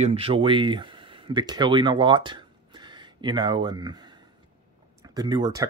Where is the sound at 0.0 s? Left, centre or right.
Right.